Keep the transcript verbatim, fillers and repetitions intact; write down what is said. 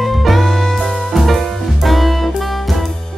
(no speech)